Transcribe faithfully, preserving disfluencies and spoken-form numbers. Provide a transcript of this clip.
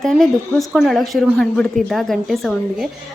ದುಃಖಿಸ್ಕೊಂಡು ಅಳೋಕೆ ಶುರು ಮಾಡಿಬಿಡ್ತಿದ್ದ ಗಂಟೆ ಸೌಂಡ್ಗೆ.